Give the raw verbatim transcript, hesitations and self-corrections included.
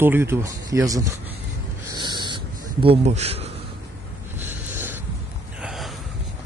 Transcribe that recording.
Doluydu yazın. Bomboş.